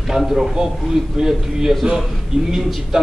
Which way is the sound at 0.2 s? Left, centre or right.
Centre.